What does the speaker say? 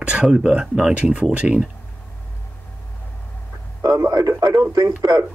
October 1914? I don't think that